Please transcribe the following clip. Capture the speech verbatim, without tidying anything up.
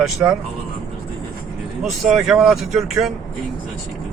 Arkadaşlar. Havalandırdığı ezgileri Mustafa Kemal Atatürk'ün en güzel şekilde.